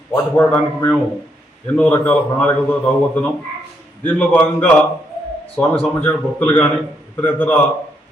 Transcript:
పాటుపడడానికి మేము ఎన్నో రకాల ప్రణాళికలతో రాబోతున్నాం. దీనిలో భాగంగా స్వామి సంబంధించిన భక్తులు కానీ ఇతర.